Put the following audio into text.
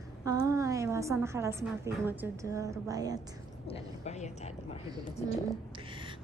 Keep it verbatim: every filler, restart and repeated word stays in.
آه أيوه، أنا خلاص ما في موجود رباعيات. لا لا، رباعيات عاد ما أحب. م- م.